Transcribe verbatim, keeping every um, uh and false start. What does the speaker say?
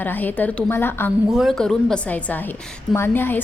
आहे, तर तुम्हाला आंघोळ करून बसायचं आहे. मान्य आहे.